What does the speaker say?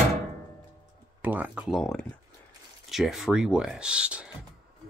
Black Line, Jeffrey West.